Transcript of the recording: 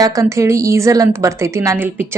ಯಾಕಂತ ಹೇಳಿ ಈಸಲ್ ಅಂತ ಬರ್ತೈತಿ. ನಾನು ಇಲ್ಲಿ ಪಿಕ್ಚರ್.